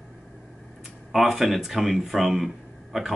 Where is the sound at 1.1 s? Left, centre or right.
Centre.